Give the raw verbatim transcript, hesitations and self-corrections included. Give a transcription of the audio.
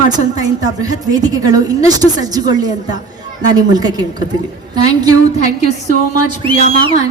ಮಾಡಿಸುವಂತ ಇಂಥ ಬೃಹತ್ ವೇದಿಕೆಗಳು ಇನ್ನಷ್ಟು ಸಜ್ಜುಗೊಳ್ಳಿ ಅಂತ ನಾನು ಈ ಮೂಲಕ ಕೇಳ್ಕೊತೀನಿ. Thank you, thank you so much, Priya ma'am.